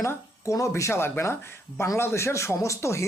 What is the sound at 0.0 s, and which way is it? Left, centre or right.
Speech, left.